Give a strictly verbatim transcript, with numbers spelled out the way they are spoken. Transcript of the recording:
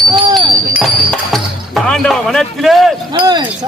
ஆண்டவ வனத்திலே.